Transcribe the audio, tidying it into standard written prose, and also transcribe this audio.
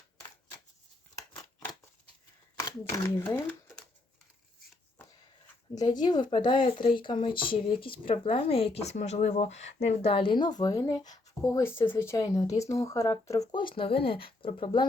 Діви. Для дів випадає трійка мечів. Якісь проблеми, якісь, можливо, невдалі новини. В когось це, звичайно, різного характеру, в когось новини про проблеми.